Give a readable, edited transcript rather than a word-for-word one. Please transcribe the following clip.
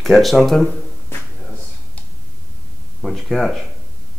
Catch something? Yes. What'd you catch?